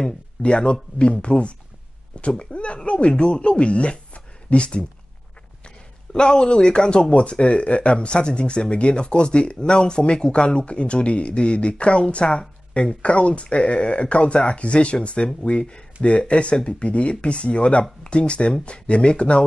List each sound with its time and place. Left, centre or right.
0.4 s speech: left
6.1 s speech: centre